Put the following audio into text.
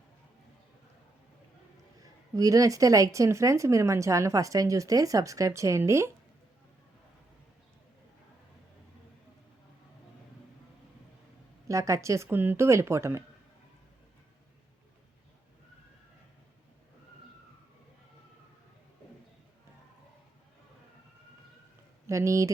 Video నచ్చితే like చేయండి friends. మీరు మన channel first time చూస్తే సబ్స్క్రైబ్ చేయండి. ఇలా కట్ చేసుకుంటూ వెళ్ళిపోవటమే. ఇలా నీట్గా.